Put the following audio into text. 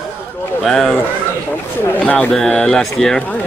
Well, now the last year.